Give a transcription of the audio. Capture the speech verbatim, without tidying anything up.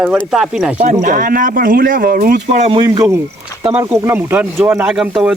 વળી તાપી નાખી. પણ ના ના, પણ હું લે વળવું જ પડે. હું એમ કહું, તમારે કોકના મોઢા જોવા ના ગમતા હોય.